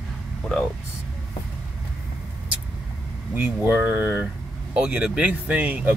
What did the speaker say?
What else? We were, oh yeah, the big thing of